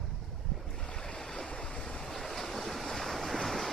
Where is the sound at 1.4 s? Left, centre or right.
Left.